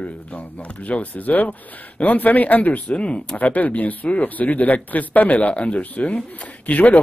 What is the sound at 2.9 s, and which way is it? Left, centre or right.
Speech, left.